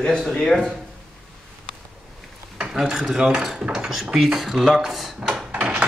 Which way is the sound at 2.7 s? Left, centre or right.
Centre.